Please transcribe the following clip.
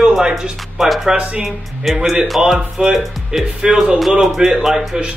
Like just by pressing and with it on foot, it feels a little bit like